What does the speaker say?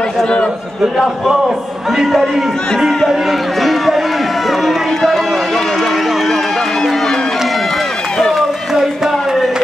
La France, l'Italie, l'Italie, l'Italie, l'Italie. Forza Italia!